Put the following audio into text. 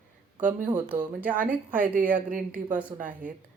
कमी होतो. म्हणजे अनेक फायदे या ग्रीन टीपासून आहेत.